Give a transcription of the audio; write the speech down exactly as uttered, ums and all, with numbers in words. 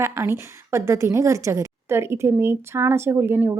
आणि पद्धतीने घरच्या घरी. तर इथे मी छान असे हुलगे निवडून.